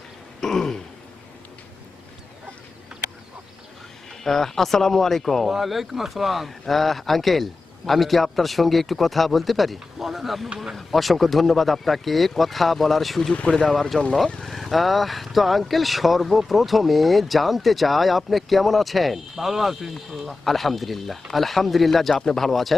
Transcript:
আসসালামু আলাইকুম। ওয়ালাইকুম আসসালাম। আঙ্কেল, আমি কি আপনার সঙ্গে একটু কথা বলতে পারি? বলেন, আপনি বলেন। অসংখ্য ধন্যবাদ আপনাকে কথা বলার সুযোগ করে দেওয়ার জন্য। তো আঙ্কেল, সর্বপ্রথমে জানতে চাই আপনি কেমন আছেন? ভালো আছি ইনশাল্লাহ। আলহামদুলিল্লাহ, আলহামদুলিল্লাহ যে আপনি ভালো আছেন।